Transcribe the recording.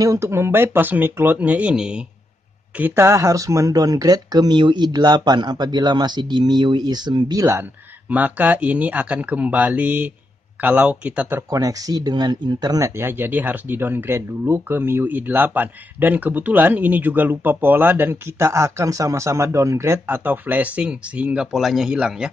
Ini untuk membypass Mi Cloud-nya ini, kita harus mendowngrade ke MIUI 8. Apabila masih di MIUI 9, maka ini akan kembali kalau kita terkoneksi dengan internet ya. Jadi harus di downgrade dulu ke MIUI 8. Dan kebetulan ini juga lupa pola dan kita akan sama-sama downgrade atau flashing sehingga polanya hilang ya.